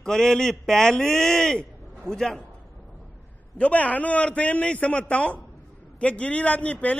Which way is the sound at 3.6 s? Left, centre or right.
Centre.